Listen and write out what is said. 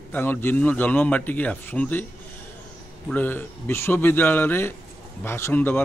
ତାଙ୍କ ଜନ୍ମ ମାଟିକି ଆସୁଛନ୍ତି, ଗୋଟେ ବିଶ୍ୱବିଦ୍ୟାଳୟରେ ଭାଷଣ ଦେବାର।